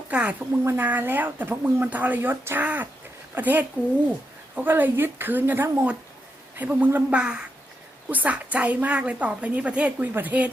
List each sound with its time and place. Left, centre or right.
0.1 s a woman's voice: centre
7.1 s a woman's voice: centre